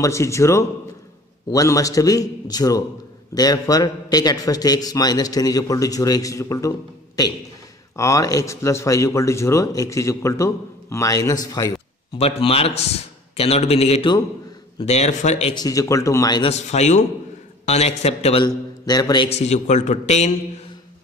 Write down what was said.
Is 0, 1 must be 0. Therefore, take at first x minus 10 is equal to 0, x is equal to 10, or x plus 5 is equal to 0, x is equal to minus 5. But marks cannot be negative. Therefore, x is equal to minus 5 unacceptable. Therefore, x is equal to 10.